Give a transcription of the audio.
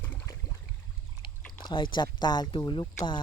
คอยจับตาดูลูกปลา